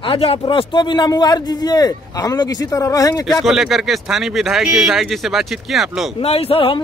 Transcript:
आज आप रस्तों भी ना मुआर दीजिए, हम लोग इसी तरह रहेंगे क्या? इसको लेकर के स्थानीय विधायक जी से बातचीत किए आप लोग? नहीं सर, हम।